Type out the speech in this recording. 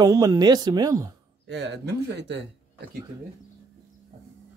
Uma nesse mesmo? É, do mesmo jeito, é. Aqui, quer ver?